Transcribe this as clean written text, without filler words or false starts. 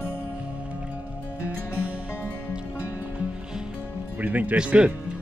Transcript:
What do you think, JC? It's good.